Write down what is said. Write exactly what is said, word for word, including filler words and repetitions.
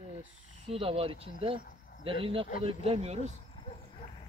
Su da var içinde. Derinliği ne kadar bilemiyoruz.